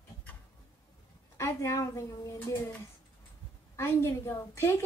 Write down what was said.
I don't think I'm gonna do this. I'm gonna go pick.